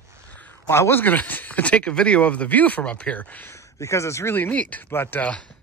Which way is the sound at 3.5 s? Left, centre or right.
Left.